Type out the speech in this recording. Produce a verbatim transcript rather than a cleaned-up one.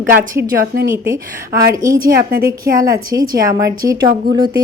গাছের যত্ন নিতে। আর এই যে আপনাদের খেয়াল আছে যে আমার যে টবগুলোতে